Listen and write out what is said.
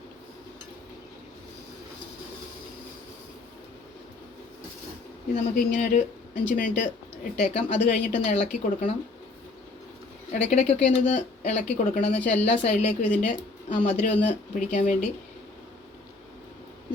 ഇത് നമുക്കിങ്ങനെ ഒരു 5 മിനിറ്റ് ഇട്ടേക്കാം. അത് കഴിഞ്ഞിട്ടൊന്ന് ഇളക്കി കൊടുക്കണം. ഇടയ്ക്കിടയ്ക്കൊക്കെ ഒന്ന് ഇളക്കി കൊടുക്കണം. എന്ന് വെച്ചാൽ എല്ലാ സൈഡിലേക്കും ഇതിന്റെ ആ മധുരം ഒന്ന് പിടിക്കാൻ വേണ്ടി.